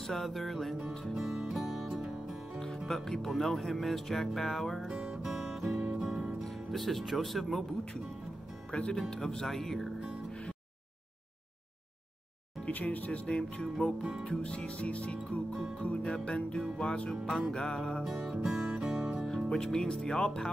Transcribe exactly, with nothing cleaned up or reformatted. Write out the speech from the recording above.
Sutherland, but people know him as Jack Bauer. This is Joseph Mobutu, president of Zaire. He changed his name to Mobutu Sese Seko Kuku Ngbendu Wa Za Banga, which means the all-powerful.